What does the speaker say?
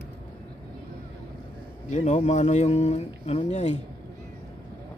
Yun oh, maano yung ano niya eh.